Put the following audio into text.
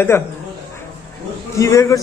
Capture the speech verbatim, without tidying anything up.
তো কি বের করছিস?